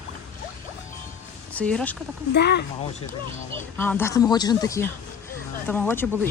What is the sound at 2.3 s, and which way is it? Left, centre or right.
Speech, left.